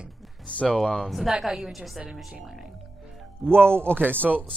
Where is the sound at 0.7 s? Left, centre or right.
Centre.